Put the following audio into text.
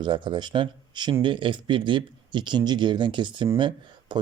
Arkadaşlar. Şimdi F1 deyip ikinci geriden kestirme.